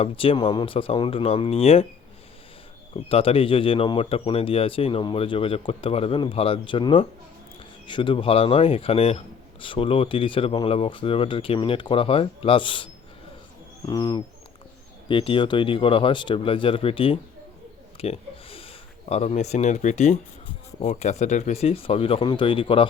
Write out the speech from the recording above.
ভাবছে মা মনসা সাউন্ড নাম নিয়ে খুব তাড়াতাড়ি এই যে নম্বরটা কোণে দেওয়া আছে, এই নম্বরে যোগাযোগ করতে পারবেন ভাড়ার জন্য। শুধু ভাড়া নয়, এখানে 16 30-এর বাংলা বক্স জগতের ক্যাবিনেট করা হয়, প্লাস পেটিও তৈরি করা হয়, স্টেবিলাইজার পেটি, আরও মেশিনের পেটি ও ক্যাসেটের পেটি, সবই রকমই তৈরি করা।